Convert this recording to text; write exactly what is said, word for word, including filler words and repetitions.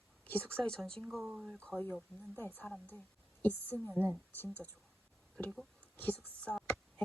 기숙사에 전신거울 거의 없는데 사람들 있으면은 진짜 좋아. 그리고 기숙사에.